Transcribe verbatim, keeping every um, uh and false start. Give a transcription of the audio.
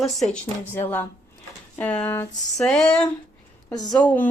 Класичний взяла. Це.